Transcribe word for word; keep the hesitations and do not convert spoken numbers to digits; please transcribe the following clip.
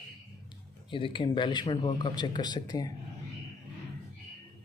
ये देखें, embellishment work आप चेक कर सकते हैं।